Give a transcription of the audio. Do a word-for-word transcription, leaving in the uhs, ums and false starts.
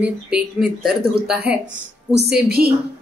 में पेट में दर्द होता है उसे भी।